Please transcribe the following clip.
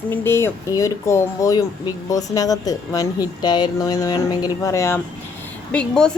ജാസ്മിന്റെയും ഈ ഒരു കോംബോയും ബിഗ് ബോസിനകത്ത് വൻ ഹിറ്റായിരുന്നു എന്ന് വേണമെങ്കിൽ പറയാം. Big boss.